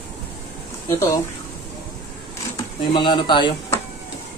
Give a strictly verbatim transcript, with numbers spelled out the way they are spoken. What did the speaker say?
Ito oh. May mga ano tayo.